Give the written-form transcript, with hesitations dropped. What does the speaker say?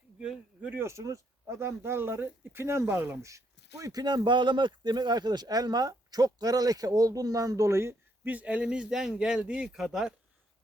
Görüyorsunuz adam dalları ipinen bağlamış. Bu ipinen bağlamak demek arkadaş, elma çok kara leke olduğundan dolayı biz elimizden geldiği kadar.